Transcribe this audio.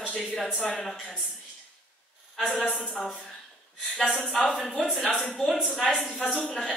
Verstehe ich weder Zäune noch Grenzen nicht. Also lasst uns aufhören. Lasst uns aufhören, Wurzeln aus dem Boden zu reißen, die versuchen, nach